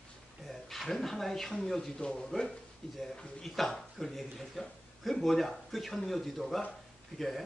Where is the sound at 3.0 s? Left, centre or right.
Centre.